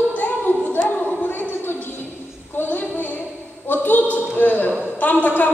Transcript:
Тему будемо говорити тоді, коли ви отут, там така.